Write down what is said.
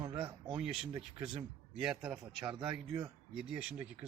Sonra 10 yaşındaki kızım diğer tarafa çardağa gidiyor. 7 yaşındaki kızım.